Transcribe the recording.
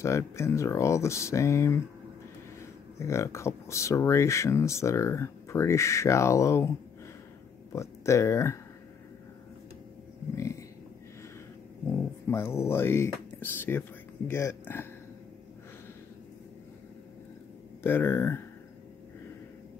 Side pins are all the same. They got a couple serrations that are pretty shallow, but there. Let me move my light, see if I can get better.